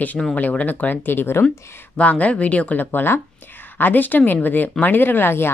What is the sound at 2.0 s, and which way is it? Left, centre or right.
Speech, left.